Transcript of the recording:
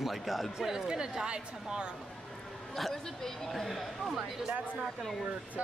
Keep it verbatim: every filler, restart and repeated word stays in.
Oh my god. It's gonna die tomorrow. No, there's a baby. Oh my, that's not gonna work.